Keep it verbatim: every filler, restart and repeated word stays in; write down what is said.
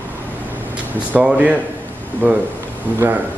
Installed yet, but we got.